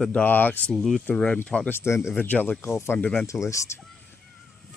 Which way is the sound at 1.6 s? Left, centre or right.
Left.